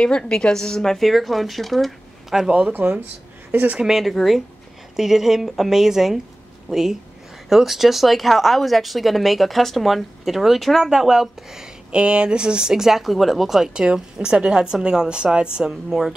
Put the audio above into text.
Favorite because this is my favorite clone trooper out of all the clones. This is Commander Gree. They did him amazingly. It looks just like how I was actually going to make a custom one. Didn't really turn out that well. And this is exactly what it looked like too, except it had something on the side, some more.